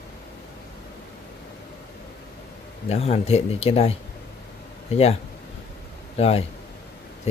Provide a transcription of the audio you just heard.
Đã hoàn thiện thì trên đây, thấy chưa? Rồi.